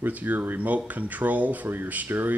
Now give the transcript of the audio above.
With your remote control for your stereo.